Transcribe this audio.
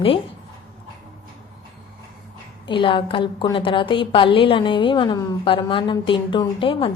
ఇలా కలుపుకున్న తర్వాత ఈ పల్లీలు అనేవి మనం పరమాన్నం తింటుంటే మధ్య